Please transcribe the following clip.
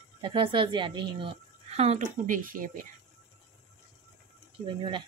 တခြားစားစရာတိဟိလို့ ဟင်းတစ်ခုတည်း ချက်ပီ။ ဒီလိုမျိုးလေး။